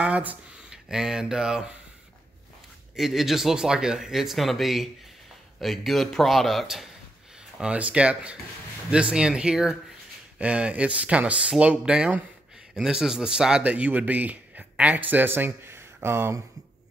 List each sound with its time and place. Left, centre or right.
0.7 s speech: centre
3.0 s speech: centre
7.7 s speech: right
12.7 s speech: centre
13.7 s speech: right